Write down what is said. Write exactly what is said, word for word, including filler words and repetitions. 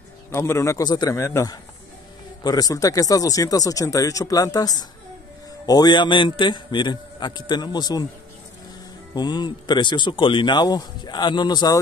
No, hombre, una cosa tremenda. Pues resulta que estas doscientas ochenta y ocho plantas, obviamente, miren, aquí tenemos un, un precioso colinabo. Ya no nos ha dado